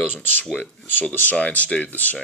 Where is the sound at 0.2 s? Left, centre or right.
Left.